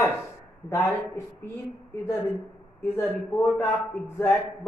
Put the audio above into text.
Direct speech is a report of exact.